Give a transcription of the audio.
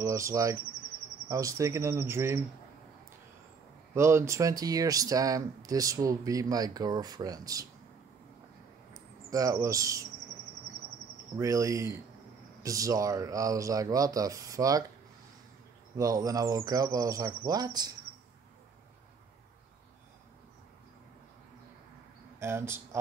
It was like, I was thinking in a dream, well, in 20 years' time, this will be my girlfriend. That was really bizarre. I was like, what the fuck? Well, when I woke up, I was like, what? And I